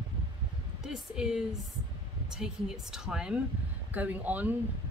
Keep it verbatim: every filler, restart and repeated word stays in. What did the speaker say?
This is taking its time going on.